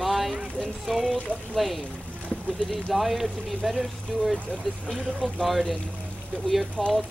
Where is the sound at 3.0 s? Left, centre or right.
Centre.